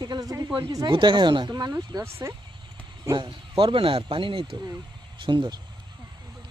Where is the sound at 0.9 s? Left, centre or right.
Right.